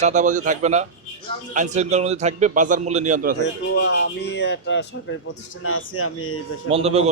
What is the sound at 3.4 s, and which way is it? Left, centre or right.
Speech, left.